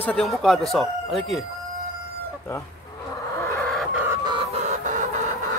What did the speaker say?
Tem um bocado, pessoal. Olha aqui. Tá?